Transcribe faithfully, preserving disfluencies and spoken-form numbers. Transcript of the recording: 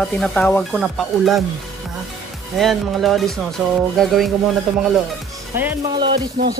Tinatawag ko na paulan. Ha? Ayan mga lodis, no. So gagawin ko muna to mga lods. Ayan mga lodis, no.